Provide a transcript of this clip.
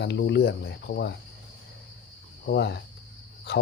นั้นรู้เรื่องเลย เพราะว่า เขา